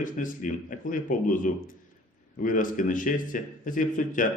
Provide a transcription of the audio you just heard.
Слів, а коли поблизу виразки нечестя та зіпсуття.